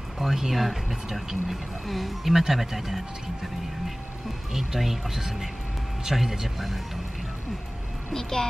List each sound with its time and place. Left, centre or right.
0.2 s speech: centre
4.6 s speech: centre
8.1 s a woman's voice: centre